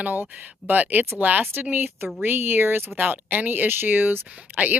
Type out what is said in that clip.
But it's lasted me 3 years without any issues. I